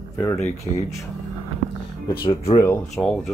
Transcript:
Faraday cage. It's a drill. It's all just